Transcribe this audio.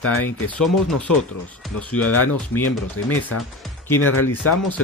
Está en que somos nosotros, los ciudadanos miembros de mesa, quienes realizamos.